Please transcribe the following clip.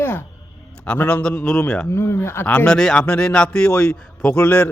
আপনার নাম তো নুরু মিয়া। নুরু মিয়া। আপনার এই নাতি ওই ফখরুলের।